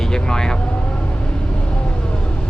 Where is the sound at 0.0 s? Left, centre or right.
Centre.